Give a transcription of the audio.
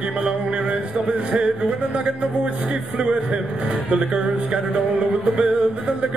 Maloney raised up his head when a noggin of whiskey flew at him. The liquor scattered all over the bed, the liquor.